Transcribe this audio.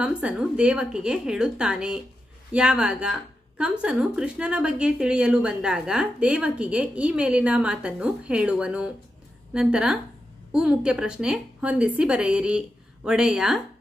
ಕಂಸನು ದೇವಕಿಗೆ ಹೇಳುತ್ತಾನೆ. ಯಾವಾಗ? ಕಂಸನು ಕೃಷ್ಣನ ಬಗ್ಗೆ ತಿಳಿಯಲು ಬಂದಾಗ ದೇವಕಿಗೆ ಈ ಮೇಲಿನ ಮಾತನ್ನು ಹೇಳುವನು. ನಂತರ ಮುಖ್ಯ ಪ್ರಶ್ನೆ, ಹೊಂದಿಸಿ ಬರೆಯಿರಿ. ಒಡೆಯ.